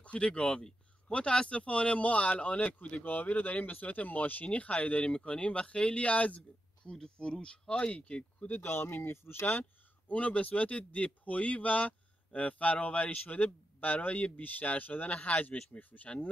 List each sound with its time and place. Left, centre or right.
0.0 s a sound: left
0.3 s speech: left
3.1 s speech: left
6.9 s speech: left
7.9 s speech: left
8.6 s speech: left
10.0 s speech: left